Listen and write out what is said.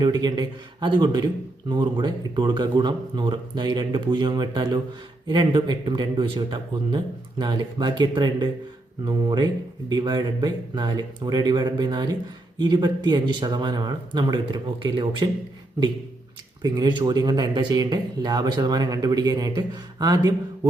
കണ്ടുപിടിക്കേണ്ടേ? അതുകൊണ്ടൊരു 100ഉം കൂടെ ഇട്ട് കൊടുക്കുക, ഗുണം 100. ഈ രണ്ട് പൂജ്യം വെട്ടാലോ, 2ഉം 8ഉം 2 വെച്ച് വെട്ടാം, 1 4. ബാക്കി എത്രയുണ്ട്? 100 divided by 4. 100 divided by 4 25% നമ്മുടെ ഉത്തരം. ഓക്കെ അല്ലേ? Option D. അപ്പോൾ ഇങ്ങനെ ഒരു ചോദ്യം കണ്ടാൽ എന്താ ചെയ്യേണ്ടത്? ലാഭശതമാനം കണ്ടുപിടിക്കാനായിട്ട് ആദ്യം